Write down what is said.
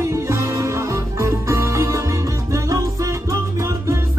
Y que mi gente goce con mi orquesta.